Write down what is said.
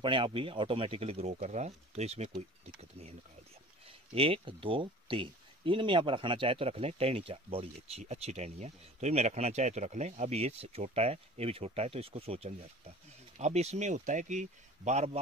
अपने आप ही automatically grow कर रहा है, तो इसमें कोई दिक्कत नहीं है। निकाल दिया। 1 2 3। इनमें आप रखना चाहे तो रख लें, टहनी बड़ी अच्छी अच्छी टहनी है तो इनमें रखना चाहे तो रख लें। अब ये छोटा है, ये भी छोटा है, तो इसको सोचा नहीं जा सकता। अब इसमें होता है कि बार बार।